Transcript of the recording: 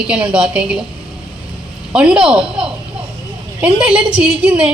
ചോദിക്കാനുണ്ടോ ആർക്കെങ്കിലും? ഉണ്ടോ? എന്താ എല്ലാരും ചിരിക്കുന്നേ?